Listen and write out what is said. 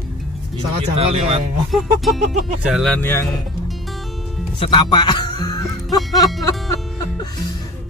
Salah Ini kita jalan lewat ya. Jalan yang setapak.